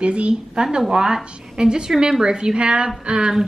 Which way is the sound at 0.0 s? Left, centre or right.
Right.